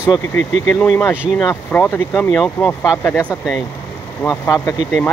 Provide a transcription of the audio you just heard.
Pessoa que critica, ele não imagina a frota de caminhão que uma fábrica dessa tem. Uma fábrica que tem mais